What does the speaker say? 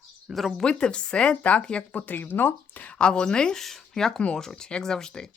Зробити все так, як потрібно, а вони ж як можуть, як завжди.